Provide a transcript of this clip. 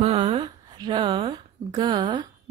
ब, र, ग।